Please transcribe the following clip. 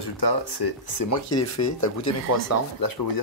Résultat, c'est moi qui l'ai fait. T'as goûté mes croissants. Là, je peux vous dire.